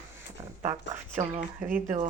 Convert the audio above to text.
Так, в цьому відео.